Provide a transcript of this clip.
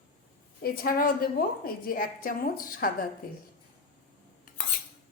এছাড়াও দেব এই যে 1 চামচ সাদা তেল।